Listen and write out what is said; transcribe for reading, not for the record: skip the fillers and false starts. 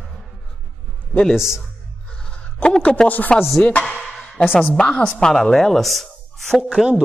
Beleza. Como que eu posso fazer essas barras paralelas focando